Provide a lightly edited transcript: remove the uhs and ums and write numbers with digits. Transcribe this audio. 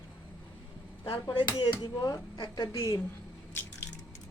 তারপরে দিয়ে দিব একটা ডিম।